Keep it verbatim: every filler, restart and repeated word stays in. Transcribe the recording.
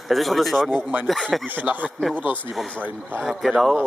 Also ich würde sagen, Sollte ich morgen meine Ziegen schlachten oder es lieber sein? Genau.